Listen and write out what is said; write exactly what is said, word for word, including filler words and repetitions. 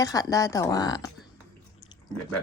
ขัดได้แต่ว่า แบบ